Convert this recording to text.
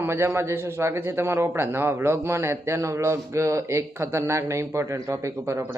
મજામાં જશો. સ્વાગત છે તમારું આપણા નવા વ્લોગમાં ને અત્યારનો વ્લોગ એક ખતરનાક ને ઇમ્પોર્ટન્ટ ટોપિક ઉપર આપણે.